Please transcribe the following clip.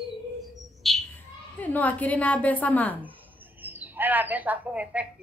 No akĩrĩ na mbeca, mam. Ena mbeca kũhete.